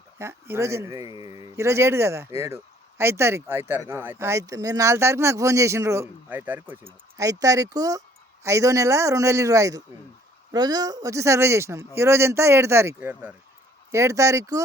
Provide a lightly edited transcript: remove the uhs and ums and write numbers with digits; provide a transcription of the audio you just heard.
ఈరోజు 7 కదా? 7. 5 తారీఖు. 5 తారీఖు, 5 తారీఖు. మీరు 4 తారీఖు నాకు ఫోన్ చేసిండ్రు. 5 తారీఖు వచ్చినాం. 5 తారీఖు 5వ నెల 2025 రోజు వచ్చి సర్వే చేసినాం. ఈరోజు ఎంత? 7 తారీఖు. 7 తారీఖు. 7 తారీఖు.